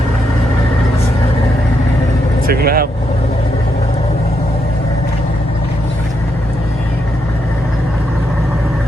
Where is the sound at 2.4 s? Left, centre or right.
Right.